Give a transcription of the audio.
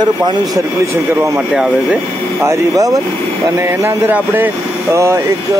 પાણી સર્ક્યુલેશન કરવા માટે આવે છે આ રીતે, બરાબર. અને એના અંદર આપણે એક